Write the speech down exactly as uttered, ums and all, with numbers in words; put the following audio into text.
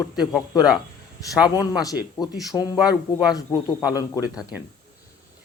করতে ভক্তরা শ্রাবণ মাসের প্রতি সোমবার উপবাস ব্রত পালন করে থাকেন।